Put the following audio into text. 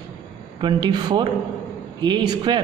24 a square.